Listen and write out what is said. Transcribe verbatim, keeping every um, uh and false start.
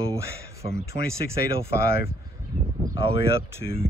From twenty-six eight oh five all the way up to